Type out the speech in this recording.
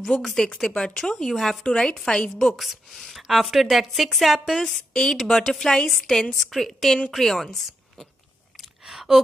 Books দেখতে পাচ্ছ, you have to write 5 books. After that 6 apples, 8 butterflies, 10 crayons.